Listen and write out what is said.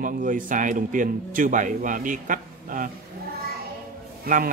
Mọi người xài đồng tiền trừ 7 và đi cắt 5.